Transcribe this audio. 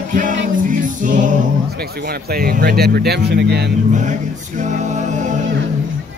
This makes me want to play Red Dead Redemption again.